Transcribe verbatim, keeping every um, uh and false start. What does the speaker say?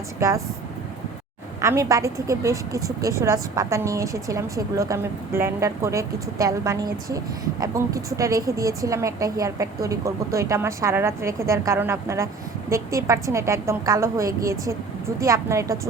গাছ। আমি বাড়ি থেকে বেশ কিছু কেশরাজ পাতা নিয়ে এসেছিলাম, সেগুলোকে আমি ব্লেন্ডার করে কিছু তেল বানিয়েছি এবং কিছুটা রেখে দিয়েছিলাম, একটা হেয়ার প্যাক তৈরি করব। তো এটা আমার সারা রাত রেখে দেওয়ার কারণ আপনারা দেখতেই পাচ্ছেন এটা একদম কালো হয়ে গিয়েছে। যদি আপনার এটা